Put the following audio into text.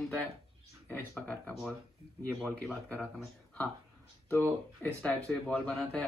है इस प्रकार का बॉल, ये बॉल की बात कर रहा था मैं, हाँ। तो इस टाइप से बॉल बना था।